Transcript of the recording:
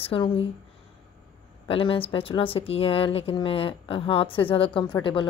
करूँगी। पहले मैं स्पैचुला से किया है, लेकिन मैं हाथ से ज़्यादा कंफर्टेबल।